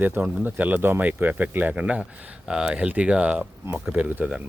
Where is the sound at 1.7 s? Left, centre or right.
Centre.